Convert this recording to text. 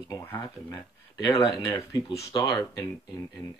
What's gonna happen, man? They're letting their people starve and